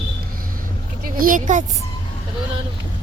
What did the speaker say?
किती? एकच. दोन आणू.